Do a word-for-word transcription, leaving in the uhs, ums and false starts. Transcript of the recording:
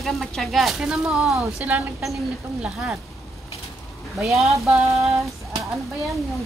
Matyaga. Tingnan mo, oh, sila nagtanim nitong lahat. Bayabas, ah, ano ba yan? Yung